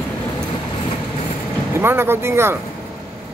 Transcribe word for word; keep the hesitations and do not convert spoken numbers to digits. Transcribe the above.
Di mana kau tinggal?